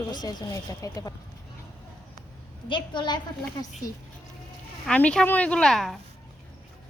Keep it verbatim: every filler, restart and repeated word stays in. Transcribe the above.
করছে, এই জন্য এটা খাইতে পার। দেখ তো লাই পাতলা খাচ্ছি। আমি খামো এগুলা।